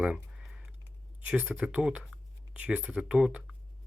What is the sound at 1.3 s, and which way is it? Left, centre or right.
Speech, centre.